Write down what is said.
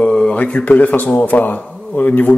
récupérer de façon, enfin, au niveau